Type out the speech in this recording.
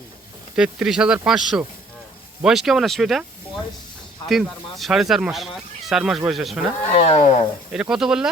33,500। বয়স কেমন আসবে এটা? 3, 4.5 মাস, 4 মাস বয়স আসবে না? এটা কত বললা?